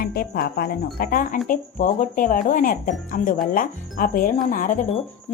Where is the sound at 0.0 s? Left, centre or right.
Left.